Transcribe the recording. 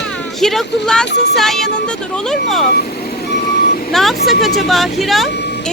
Hira kullansın, sen yanında dur, olur mu? Ne yapsak acaba Hira?